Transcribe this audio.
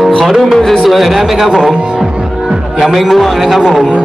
ขอดูมือสวยๆหน่อยได้ไหมครับผม ยังไม่ง่วงนะครับผม